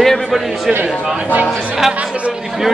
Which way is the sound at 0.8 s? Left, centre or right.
Centre.